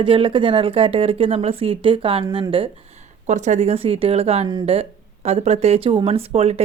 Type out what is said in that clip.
കോളേജുകളിലൊക്കെ general കാറ്റഗറിക്ക് നമ്മൾ seat കാണുന്നുണ്ട്, കുറച്ചധികം സീറ്റുകൾ കാണുന്നുണ്ട്. അത് പ്രത്യേകിച്ച് വുമൺസ്.